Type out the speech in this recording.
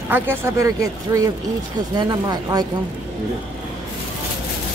I guess I better get 3 of each because Nana might like them.